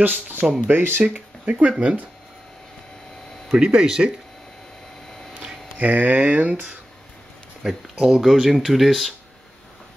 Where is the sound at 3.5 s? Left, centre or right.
Centre.